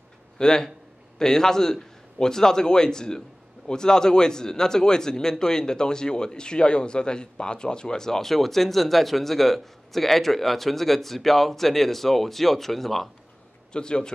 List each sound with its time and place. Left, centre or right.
0.4 s a man's voice: centre
13.7 s speech: left